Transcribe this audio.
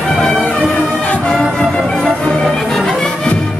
(no speech)